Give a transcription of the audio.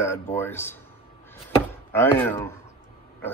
Bad boys. I am a